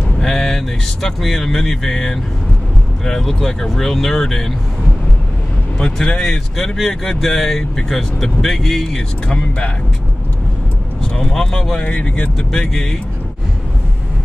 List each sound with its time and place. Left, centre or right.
0.2 s speech: centre
5.8 s speech: centre
11.1 s speech: centre
11.8 s speech: left
12.4 s speech: centre